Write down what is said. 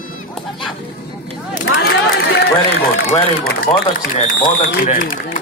Very good, very good, बहुत अच्छी red, बहुत अच्छी रेड।